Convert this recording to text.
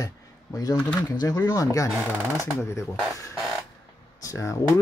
뭐 이 정도면 굉장히 훌륭한 게 아닌가 생각이 되고, 자,